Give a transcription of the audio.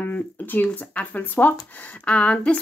Jude's Advent Swap, and this